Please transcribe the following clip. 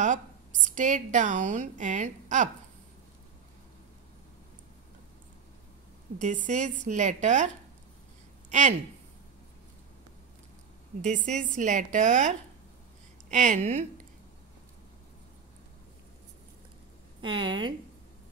Up, straight down and up. This is letter N. This is letter N and.